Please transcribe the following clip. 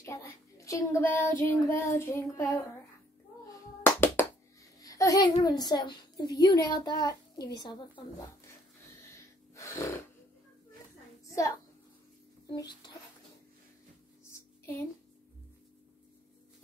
Together. Jingle bell, jingle bell, jingle bell rock. Okay, everyone, so if you nailed that, give yourself a thumbs up. So, let me just tuck this in.